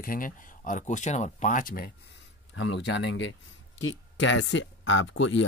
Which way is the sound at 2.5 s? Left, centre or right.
Left.